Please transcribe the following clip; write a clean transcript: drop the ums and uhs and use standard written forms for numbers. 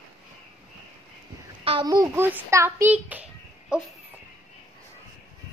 Amogus topic. Of.